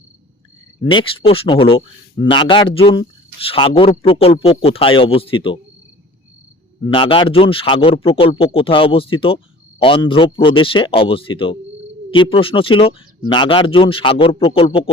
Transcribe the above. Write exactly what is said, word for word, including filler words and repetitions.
Next প্রশ্ন হলো, নাগার্জুন সাগর প্রকল্প কোথায় অবস্থিত? নাগার্জুন সাগর প্রকল্প কোথায় অবস্থিত? অন্ধ্রপ্রদেশে অবস্থিত। কি প্রশ্ন ছিল? নাগার্জুন সাগর প্রকল্প।